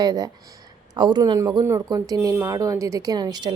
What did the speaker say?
ಇದೆ. ಅವರು ನನ್ನ ಮಗುನ ನೋಡ್ಕೊತೀನಿ, ನೀನು ಮಾಡು ಅಂದಿದ್ದಕ್ಕೆ ನಾನು ಇಷ್ಟೆಲ್ಲ.